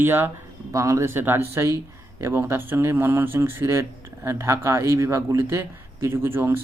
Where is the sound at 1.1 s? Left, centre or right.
Right.